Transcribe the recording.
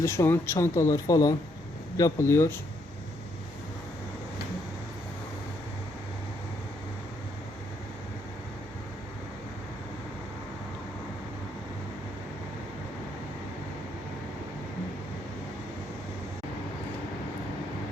Şu an çantalar falan yapılıyor.